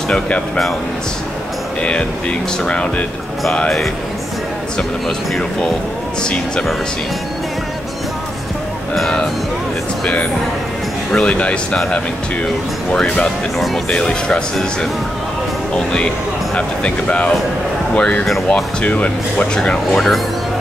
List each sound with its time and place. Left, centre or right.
1.8 s speech: centre
6.2 s speech: centre
11.1 s speech: centre
12.9 s speech: centre